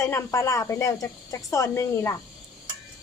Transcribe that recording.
น้ำปลาร้าไปแล้วจักช้อนหนึ่งนี่ล่ะ